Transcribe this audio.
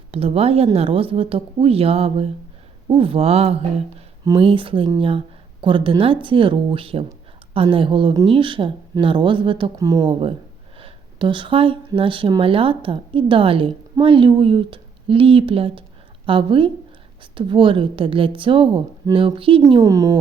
Впливає на розвиток уяви, уваги, мислення, координації рухів, а найголовніше – на розвиток мови. Тож хай наші малята і далі малюють, ліплять, а ви створюйте для цього необхідні умови.